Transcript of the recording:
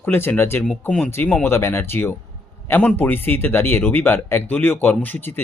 খুলেছেন রাজ্যের মুখ্যমন্ত্রী মমতা ব্যানার্জিও। এমন পরিস্থিতিতে দাঁড়িয়ে রবিবার এক দলীয় কর্মসূচিতে।